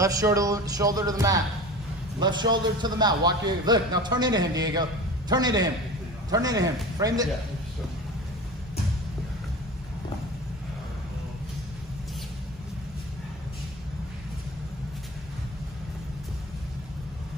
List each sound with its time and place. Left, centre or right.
0.0 s a man's voice: centre